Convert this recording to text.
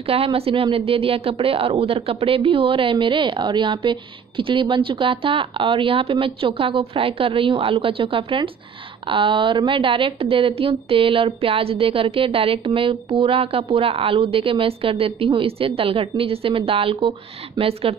है मशीन में हमने दे दिया कपड़े, और उधर कपड़े भी हो रहे हैं मेरे। और यहाँ पे खिचड़ी बन चुका था। और यहाँ पे मैं चोखा को फ्राई कर रही हूँ, आलू का चोखा फ्रेंड्स। और मैं डायरेक्ट दे देती हूँ तेल और प्याज दे करके, डायरेक्ट मैं पूरा का पूरा आलू दे के मैश कर देती हूँ इसे दलघटनी, जिससे मैं दाल को मैश कर।